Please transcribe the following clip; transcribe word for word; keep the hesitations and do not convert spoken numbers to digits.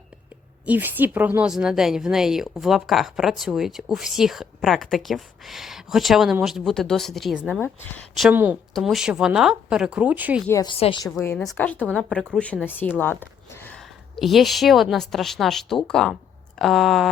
І всі прогнози на день в неї в лапках працюють у всіх практиків, хоча вони можуть бути досить різними. Чому? Тому що вона перекручує все, що ви їй не скажете, вона перекручує на свій лад. Є ще одна страшна штука.